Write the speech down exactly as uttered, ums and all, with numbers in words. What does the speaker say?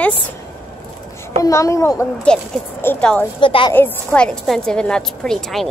This, and Mommy won't let me get it because it's eight dollars, but that is quite expensive and that's pretty tiny.